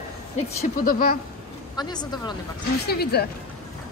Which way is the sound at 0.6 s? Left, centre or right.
Left.